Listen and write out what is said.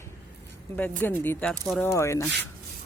Began দি, তারপরে হয় না।